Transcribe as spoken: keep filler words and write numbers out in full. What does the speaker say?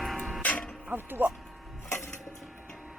아우, 뜨거.